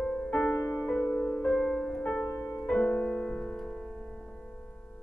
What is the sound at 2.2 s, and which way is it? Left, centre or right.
Music, left.